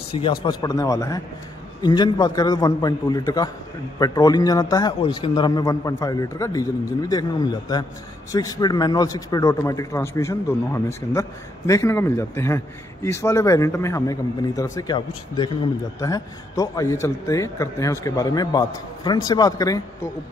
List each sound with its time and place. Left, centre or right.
0.1 s a man's voice: left